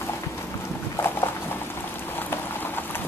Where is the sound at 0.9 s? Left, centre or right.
Left.